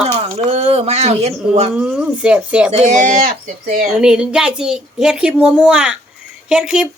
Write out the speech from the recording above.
น้องเด้อ มาเอาเห็ดปวก แซ่บๆ เลยมื้อนี้ แซ่บแซ่บ มื้อนี้ยายสิเฮ็ดคลิปมั่วๆ เฮ็ดคลิป